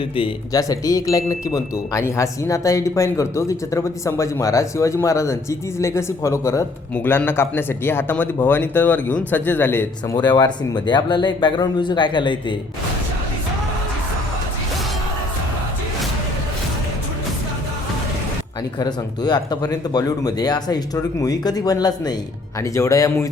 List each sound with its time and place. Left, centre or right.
0.5 s speech: left
6.9 s speech: left
10.2 s speech: left
18.8 s speech: left
22.6 s speech: left